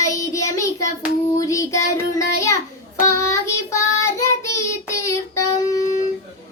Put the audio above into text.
ധൈര്യമിഹ ഭൂരി കരുണയ പാഹി ഭാരതീ തീർത്ഥം.